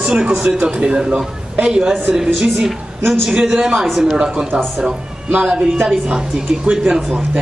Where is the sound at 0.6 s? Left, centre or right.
Right.